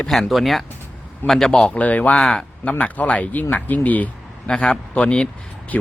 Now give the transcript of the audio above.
แผ่นตัวเนี้ย มันจะบอกเลยว่าน้ำหนักเท่าไหร่ยิ่งหนักยิ่งดีนะครับ ตัวนี้ผิว